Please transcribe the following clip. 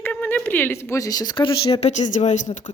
Яка в мене прелесть. Боже, сейчас скажу, що я опять издеваюсь над котом.